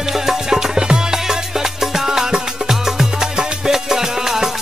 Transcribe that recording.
ڇڏ هاڻي تڪرار، آئون آهيان بيقرار.